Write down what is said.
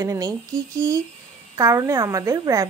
জেনে নেই কী কী কারণে আমাদের।